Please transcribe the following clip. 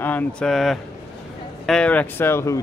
And AirXL, who